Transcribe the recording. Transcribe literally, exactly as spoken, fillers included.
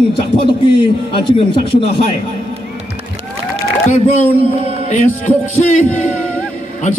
Jakpadoki anching saksuna hai. Brown S Koksi.